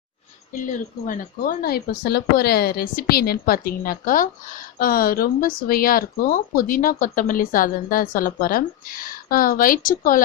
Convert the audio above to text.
எல்லோருக்கும் வணக்கம். நான் இப்போ சொல்ல போகிற ரெசிபி என்னென்னு பார்த்தீங்கன்னாக்கா, ரொம்ப சுவையாக இருக்கும் புதினா கொத்தமல்லி சாதம் தான் சொல்ல போகிறேன். வயிற்றுக்கோளாறு.